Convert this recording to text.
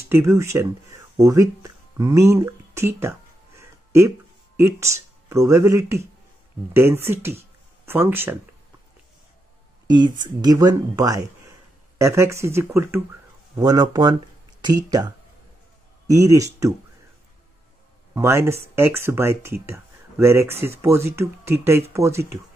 Distribution with mean theta if its probability density function is given by fx is equal to 1 upon theta e raised to minus x by theta, where x is positive, theta is positive.